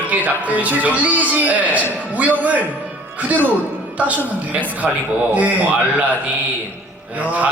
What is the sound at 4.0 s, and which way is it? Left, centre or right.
Speech, right.